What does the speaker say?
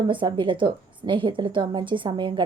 కుటుంబ సభ్యులతో, స్నేహితులతో మంచి సమయం.